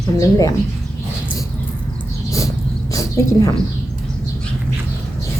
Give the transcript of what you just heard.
หำแหลมๆ ไม่กินหำ